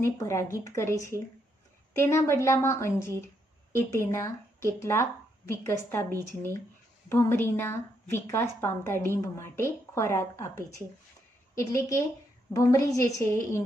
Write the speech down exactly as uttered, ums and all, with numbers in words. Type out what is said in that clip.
ને પરાગિત કરે છે. તેના બદલામાં અંજીર એ તેના કેટલાક વિકસતા બીજને ભમરીના વિકાસ પામતા ડીંભ માટે ખોરાક આપે છે. એટલે કે ભમરી જે છે એ.